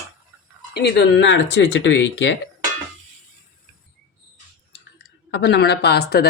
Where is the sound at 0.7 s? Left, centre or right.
Left.